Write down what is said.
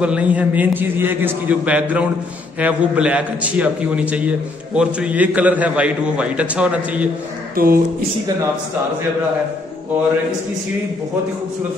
नहीं है। मेन चीज़ ये है कि इसकी जो बैकग्राउंड है वो ब्लैक अच्छी आपकी होनी चाहिए और जो ये कलर है वाइट, वो वाइट अच्छा होना चाहिए। तो इसी का नाम स्टार ज़ेबरा है और इसकी सीढ़ी बहुत ही खूबसूरत।